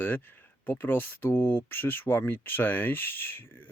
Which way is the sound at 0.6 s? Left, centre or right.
Left.